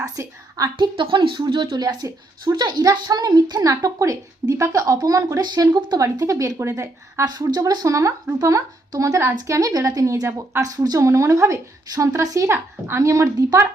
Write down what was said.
আসে। আর ঠিক তখনই সূর্য চলে আসে। সূর্য ইরার সামনে মিথ্যে নাটক করে দীপাকে অপমান করে সেনগুপ্ত বাড়ি থেকে বের করে দেয়। আর সূর্য বলে, সোনামা, রূপামা, তোমাদের আজকে আমি বেড়াতে নিয়ে যাব। আর সূর্য মনে মনে ভাবে, সন্ত্রাসীরা, আমি আমার দীপার